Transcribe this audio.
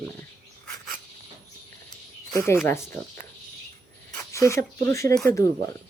না, এটাই বাস্তব। সেসব পুরুষেরাই তো দুর্বল।